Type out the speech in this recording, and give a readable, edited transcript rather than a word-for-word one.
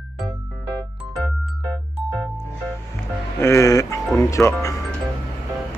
こんにちは。